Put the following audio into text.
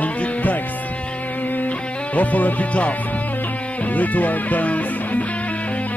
The text. Offer epitaph, ritual dance.